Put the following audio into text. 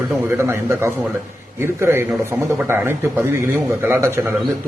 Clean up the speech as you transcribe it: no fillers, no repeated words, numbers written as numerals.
சொல்லிட்டு உங்ககிட்ட நான் எந்த காசும் இல்லை. இருக்கிற என்னோட சம்பந்தப்பட்ட அனைத்து பதவிகளையும் உங்க கலாட்டா சேனல்ல இருந்து.